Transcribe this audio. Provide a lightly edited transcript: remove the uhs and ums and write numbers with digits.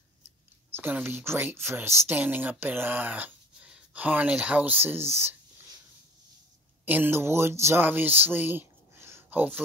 It's going to be great for standing up at haunted houses in the woods, obviously. Hopefully.